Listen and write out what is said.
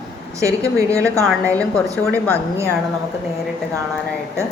ശരിക്കും വീഡിയോയിൽ കാണുന്നതിലും കുറച്ചുകൂടി ഭംഗിയാണ് നമുക്ക് നേരിട്ട് കാണാനായിട്ട്.